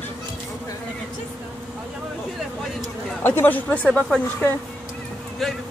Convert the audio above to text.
A ty môžeš pre seba chladničke?